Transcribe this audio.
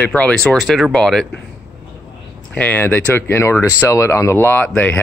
They probably sourced it or bought it, and they took, in order to sell it on the lot, they